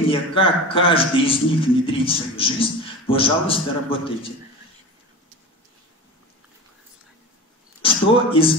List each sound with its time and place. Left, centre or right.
0.1 s a man's voice: centre
7.8 s speech: centre